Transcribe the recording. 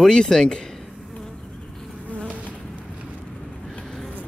What do you think?